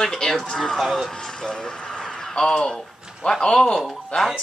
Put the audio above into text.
Like your pilot got it. Oh. What? Oh, that's.